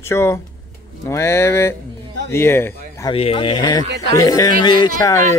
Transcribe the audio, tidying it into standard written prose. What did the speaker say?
8, 9, 10. Está bien. Bien, bicha, bien.